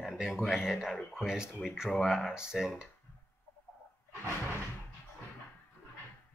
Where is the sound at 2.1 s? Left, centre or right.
Centre.